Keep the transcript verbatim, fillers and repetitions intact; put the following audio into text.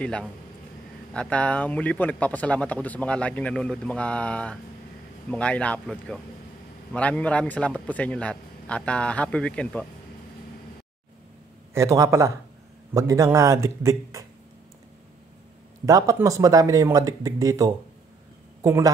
Lang. At uh, muli po nagpapasalamat ako doon sa mga laging nanonood ng mga mga ina-upload ko. Maraming maraming salamat po sa inyo lahat. At uh, happy weekend po. Eto nga pala, mag-inang uh, dikdik. Dapat mas madami na yung mga dikdik dito kung lahat.